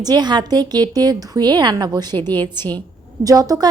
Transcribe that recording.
যে হাতে কেটে ধুয়ে রান্না বসিয়ে দিয়েছি। যত।